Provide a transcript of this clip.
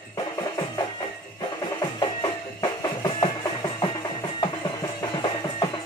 (no speech)